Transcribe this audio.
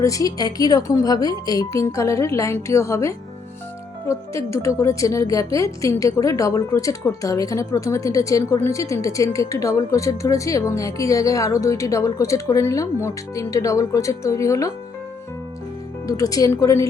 করেছি একই রকমভাবে এই পিঙ্ক কালারের লাইনটিও হবে। প্রত্যেক দুটো করে চেনের গ্যাপে তিনটে করে ডবল ক্রোচেট করতে হবে। এখানে প্রথমে তিনটে চেন করে নিয়েছি, তিনটে চেনকে একটি ডবল ক্রোচেট ধরেছি এবং একই জায়গায় আরও দুইটি ডবল ক্রোচেট করে নিলাম। মোট তিনটে ডবল ক্রোচেট তৈরি হলো। দুটো চেন করে নিলাম।